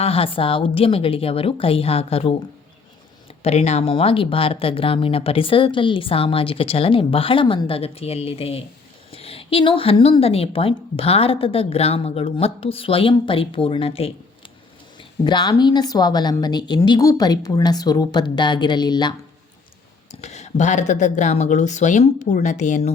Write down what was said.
ಸಾಹಸ ಉದ್ಯಮಗಳಿಗೆ ಅವರು ಕೈ ಹಾಕರು. ಪರಿಣಾಮವಾಗಿ ಭಾರತ ಗ್ರಾಮೀಣ ಪರಿಸರದಲ್ಲಿ ಸಾಮಾಜಿಕ ಚಲನೆ ಬಹಳ ಮಂದಗತಿಯಲ್ಲಿದೆ. ಇನ್ನು 11ನೇ ಪಾಯಿಂಟ್, ಭಾರತದ ಗ್ರಾಮಗಳು ಮತ್ತು ಸ್ವಯಂ ಪರಿಪೂರ್ಣತೆ. ಗ್ರಾಮೀಣ ಸ್ವಾವಲಂಬನೆ ಎಂದಿಗೂ ಪರಿಪೂರ್ಣ ಸ್ವರೂಪದ್ದಾಗಿರಲಿಲ್ಲ. ಭಾರತದ ಗ್ರಾಮಗಳು ಸ್ವಯಂ ಪೂರ್ಣತೆಯನ್ನು.